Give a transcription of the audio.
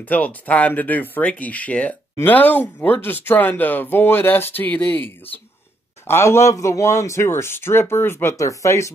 Until it's time to do freaky shit. No, we're just trying to avoid STDs. I love the ones who are strippers, but their face.